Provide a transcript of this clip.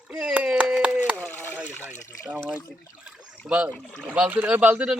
বালতিটা।